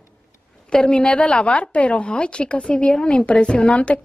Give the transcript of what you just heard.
Terminé de lavar, pero ay, chicas, sí vieron, impresionante.